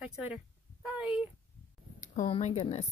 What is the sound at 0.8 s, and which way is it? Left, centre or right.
Speech, centre.